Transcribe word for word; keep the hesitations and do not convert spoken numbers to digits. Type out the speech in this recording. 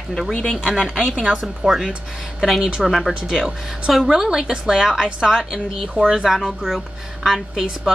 Into reading, and then anything else important that I need to remember to do. So I really like this layout. I saw it in the horizontal group on Facebook.